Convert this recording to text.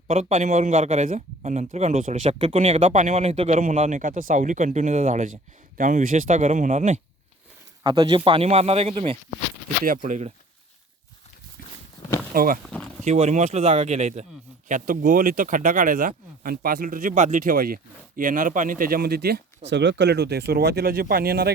परत पाणी मारून गार करायचं आणि नंतर गांडूळ सोडायचं. शक्यतो कोणी एकदा पाणी मारलं इथं गरम होणार नाही, का तर सावली कंटिन्यू आहे झाडाची, त्यामुळे विशेषतः गरम होणार नाही. आता जे पाणी मारणार आहे का तुम्ही तिथे या पुढे इकडे. हो का, ही वर्मीवॉशला जागा केल्या इथं. ह्यात तर गोल इथं खड्डा काढायचा आणि 5 लिटरची बादली ठेवायची. येणारं पाणी त्याच्यामध्ये ते सगळं कलेक्ट होते. सुरुवातीला जे पाणी येणार आहे.